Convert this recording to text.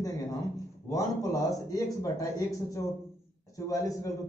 देंगे हम 1 plus x बटा 144 इक्वल टू।